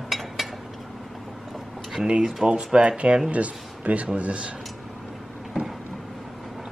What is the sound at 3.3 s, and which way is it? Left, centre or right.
Speech, right.